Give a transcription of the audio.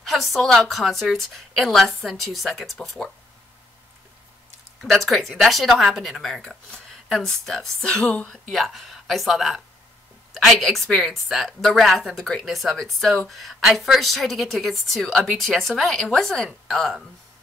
Have sold out concerts in less than 2 seconds before. That's crazy. That shit don't happen in America and stuff. So yeah, I saw that. I experienced that, the wrath and the greatness of it. So I first tried to get tickets to a BTS event. It wasn't